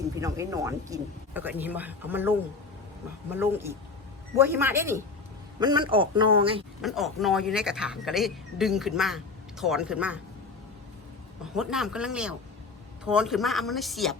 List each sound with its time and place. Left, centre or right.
0.2 s speech: centre
3.3 s speech: centre
6.8 s speech: centre
11.5 s speech: centre